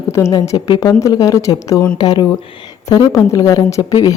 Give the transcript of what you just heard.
జరుగుతుందని చెప్పి పంతులు గారు చెప్తూ ఉంటారు. సరే పంతులు గారు అని చెప్పి.